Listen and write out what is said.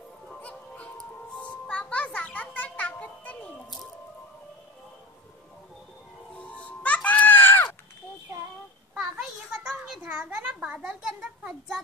पापा ज्यादातर ताकत तो नहीं लगी। पापा, पापा ये बताओ, ये धागा ना बादल के अंदर फंस जाता।